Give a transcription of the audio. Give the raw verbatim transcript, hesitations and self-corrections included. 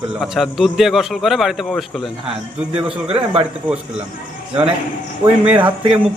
করলাম। আচ্ছা, দুধ দিয়ে গোসল করে বাড়িতে প্রবেশ করলেন। হ্যাঁ, দুধ দিয়ে গোসল করে আমি বাড়িতে প্রবেশ করলাম। মানে ওই মেয়ের হাত থেকে মুক্ত।